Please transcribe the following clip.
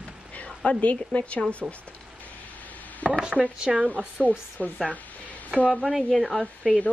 Addig megcsinálom a szószt. Most megcsinálom a szószt hozzá. Szóval van egy ilyen Alfredo.